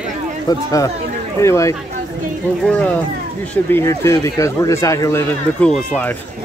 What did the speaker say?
But anyway, well, you should be here too, because we're just out here living the coolest life.